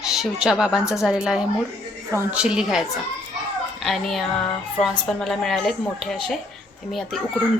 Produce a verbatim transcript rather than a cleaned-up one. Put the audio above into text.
शिवच्या बाबांचा झालेला आहे mood prawns chilli खायचा आणि प्रॉन्स पण मला मिळालेत मोठे असे, ते मी आता उकडून.